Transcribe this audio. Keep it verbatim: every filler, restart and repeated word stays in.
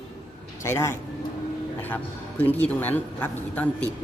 ใช้ได้นะครับ พื้นที่ตรงนั้นรับดิจิตอลติด